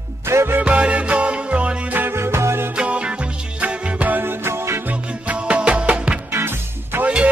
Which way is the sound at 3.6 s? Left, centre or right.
Right.